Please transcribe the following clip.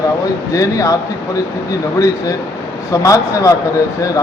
હોય, જેની આર્થિક પરિસ્થિતિ નબળી છે, સમાજ સેવા કરે છે.